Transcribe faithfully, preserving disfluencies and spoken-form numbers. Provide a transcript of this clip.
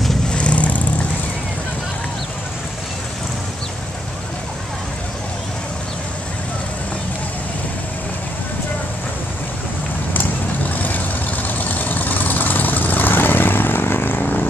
(no speech)